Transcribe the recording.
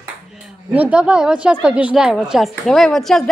Ну давай, вот сейчас побеждай, вот сейчас. Давай, вот сейчас.